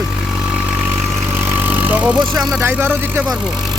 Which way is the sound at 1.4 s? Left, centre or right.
Right.